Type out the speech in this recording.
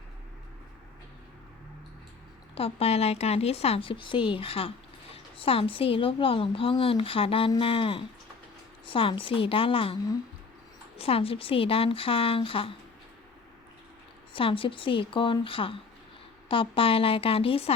ต่อไปรายการที่34ค่ะ34รูปหล่อหลวงพ่อเงินค่ะด้านหน้า34ด้านหลัง34ด้านข้างค่ะ34ก้นค่ะ ต่อไปรายการที่